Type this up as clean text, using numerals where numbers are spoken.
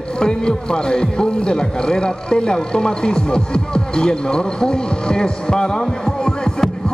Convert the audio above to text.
Premio para el CUM de la carrera Teleautomatismo. Y el mejor CUM es para...